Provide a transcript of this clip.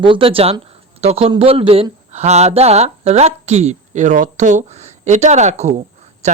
বলতে চান তখন বলবেন হাদা রাক্কিব, এর অর্থ এটা রাখো।